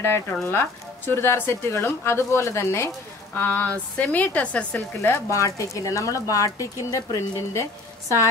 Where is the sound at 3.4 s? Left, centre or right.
Left.